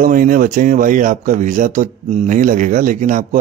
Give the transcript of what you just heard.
महीने बचेंगे भाई, आपका वीज़ा तो नहीं लगेगा, लेकिन आपको।